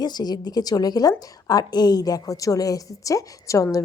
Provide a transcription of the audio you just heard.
স্টেজের দিকে চলে গেলাম। আর এই দেখো চলে এসেছে চন্দ্র।